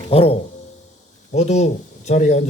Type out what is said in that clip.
바로 모두 자리에 앉아.